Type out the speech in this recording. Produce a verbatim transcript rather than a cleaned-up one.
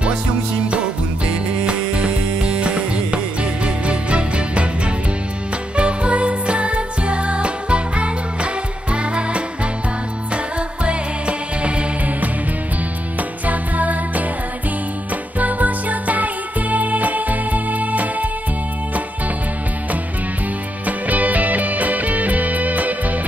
我相信无问题。